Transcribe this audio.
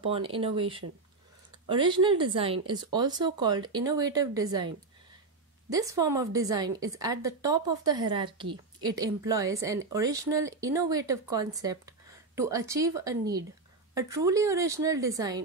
Upon innovation. Original design is also called innovative design. This form of design is at the top of the hierarchy. It employs an original, innovative concept to achieve a need. A truly original design